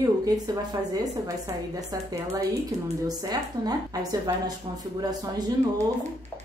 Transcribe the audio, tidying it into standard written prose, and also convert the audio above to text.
O que que você vai fazer? Você vai sair dessa tela aí, que não deu certo, né? Aí você vai nas configurações de novo.